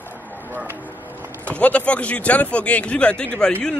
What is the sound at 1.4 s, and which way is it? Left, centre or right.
Speech, centre.